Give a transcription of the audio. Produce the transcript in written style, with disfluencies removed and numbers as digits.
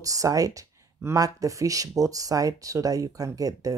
Side, mark the fish both side so that you can get the